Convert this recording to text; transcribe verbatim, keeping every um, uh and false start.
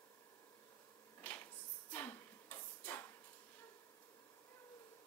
Stop it. Stop it.